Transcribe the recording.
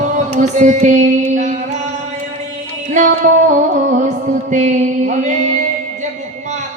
સ્તુતે. નારાયણી નમોસ્તુતે. હવે જે બુકમાં.